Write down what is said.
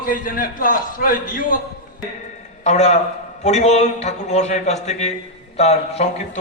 যেন একটু আশ্রয় দিও। আমরা পরিমল ঠাকুর মহাশয়ের কাছ থেকে তার সংক্ষিপ্ত।